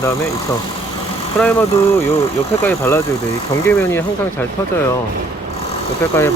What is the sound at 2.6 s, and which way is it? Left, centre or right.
Speech, centre.